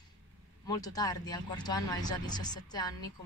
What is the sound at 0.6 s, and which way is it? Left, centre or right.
Speech, centre.